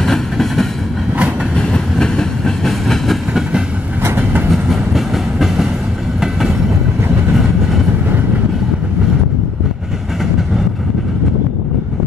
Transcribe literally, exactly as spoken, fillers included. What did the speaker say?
(no speech)